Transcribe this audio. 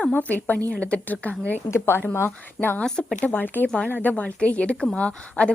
அம்மா ஃபீல் பண்ணி அழுதுட்டு இருக்காங்க. இங்க பாருமா, நான் ஆசைப்பட்ட வாழ்க்கையை வாழாத வாழ்க்கை எதுக்குமா, அதை